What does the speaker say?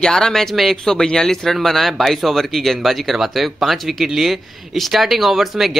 11 match में 142 run बनाए, 22 over की गेंदबाजी करवाते हुए 5 विकेट लिए। स्टार्टिंग ओवर्स में।